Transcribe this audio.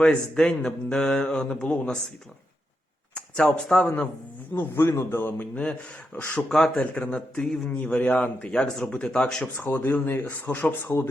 Весь день не було у нас світла. Ця обставина, ну, винудила мене шукати альтернативні варіанти, як зробити так, щоб з холодильника.